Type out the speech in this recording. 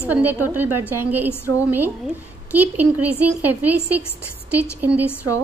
फंदे टोटल बढ़ जाएंगे इस रो में। Keep increasing every 6th stitch in this row.